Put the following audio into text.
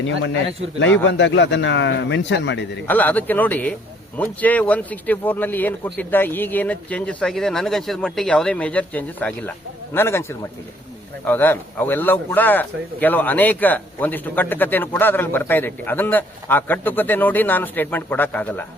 ನೀವು ಮೊನ್ನೆ ಲೈವ್ ಬಂದಾಗಲೂ ಅದನ್ನ ಮೆನ್ಷನ್ ಮಾಡಿದಿರಿ. ಅಲ್ಲ, ಅದಕ್ಕೆ ನೋಡಿ, ಮುಂಚೆ 164 ನಲ್ಲಿ ಏನು ಕೊಟ್ಟಿದ್ದ, ಈಗ ಏನು ಚೇಂಜಸ್ ಆಗಿದೆ? ನನಗನ್ಸಿದ ಮಟ್ಟಿಗೆ ಯಾವುದೇ ಮೇಜರ್ ಚೇಂಜಸ್ ಆಗಿಲ್ಲ ನನಗನ್ಸಿದ ಮಟ್ಟಿಗೆ. ಹೌದಾ? ಅವೆಲ್ಲವೂ ಕೂಡ ಕೆಲವು ಅನೇಕ ಒಂದಿಷ್ಟು ಕಟ್ಟುಕತೆಯನ್ನು ಕೂಡ ಅದರಲ್ಲಿ ಬರ್ತಾ ಇದೆ. ಅದನ್ನ ಆ ಕಟ್ಟುಕತೆ ನೋಡಿ ನಾನು ಸ್ಟೇಟ್ಮೆಂಟ್ ಕೊಡಕ್ಕಾಗಲ್ಲ.